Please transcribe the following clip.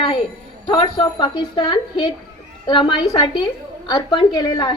आहे. Thoughts of Pakistan हे रमाईसाठी अर्पण केलेलं आहे.